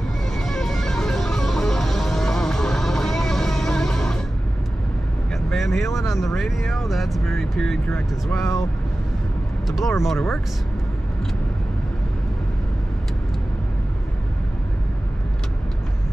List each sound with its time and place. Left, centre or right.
0.3 s music: centre
5.3 s vehicle: centre
6.2 s speech: centre
9.7 s speech: centre